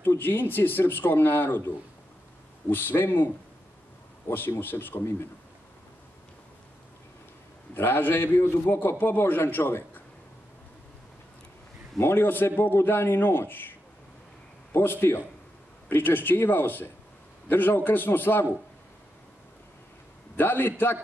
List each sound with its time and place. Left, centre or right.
0.2 s a man's voice: left
2.7 s a man's voice: left
4.3 s a man's voice: left
7.7 s a man's voice: left
12.0 s a man's voice: left
20.3 s a man's voice: left